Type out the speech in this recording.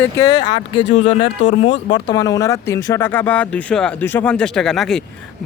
থেকে 8 কেজি ওজনের তরমুজ বর্তমানে ওনারা 300 টাকা বা 250 টাকা নাকি।